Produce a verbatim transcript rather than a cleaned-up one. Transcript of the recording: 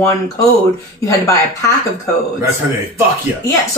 One code. You had to buy a pack of codes. That's how they fuck you. Yeah, so.